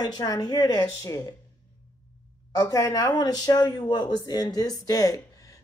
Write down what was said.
Ain't trying to hear that shit. Okay, now I want to show you what was in this deck.